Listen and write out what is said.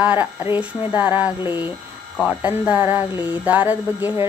ರೇಷ್ಮೆ ದಾರ ಆಗಲಿ, ಕಾಟನ್ ದಾರ ಆಗಲಿ, ದಾರದ ಬಗ್ಗೆ.